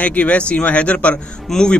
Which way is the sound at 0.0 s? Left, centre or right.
Left.